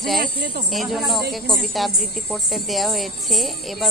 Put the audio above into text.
চায়, এই জন্য ওকে কবিতা আবৃত্তি করতে দেওয়া হয়েছে। এবার।